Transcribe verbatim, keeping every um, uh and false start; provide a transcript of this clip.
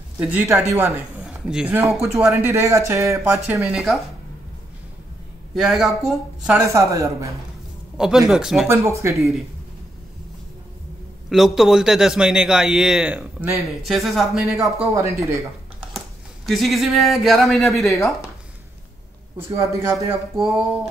ये G thirty one है। जी। इसमें वो कुछ वारंटी रहेगा छः पाँच छः महीने का। ये आएगा आपको साढ़े सात हजार रुपये में। ओपन बॉक्स में? Open box category. लोग तो बोलते हैं दस महीने का ये। नहीं नहीं, छः से सात महीने का आपका वारंटी रहेगा। किसी किसी में ग्यारह महीने भी रहेगा। उसके बाद दिखाते हैं आपको।